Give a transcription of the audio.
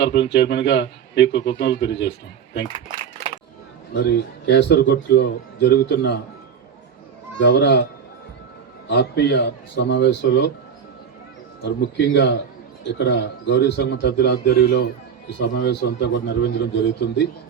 Corporation చైర్మన్గా మీకు కృతజ్ఞతలు తెలియజేస్తున్నాం. Thank you. మరి కేసరగట్టులో జరుగుతున్న గవర ఆత్మీయ సమావేశంలో మరి ముఖ్యంగా ఇక్కడ గౌరీ సంఘం పెద్దల ఆధ్వర్యంలో ఈ సమావేశం అంతా కూడా నిర్వహించడం జరుగుతుంది.